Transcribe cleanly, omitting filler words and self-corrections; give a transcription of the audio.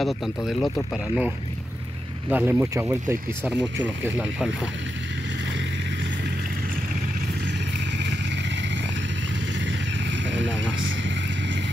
Tanto del otro para no darle mucha vuelta y pisar mucho lo que es la alfalfa. Ahí nada más.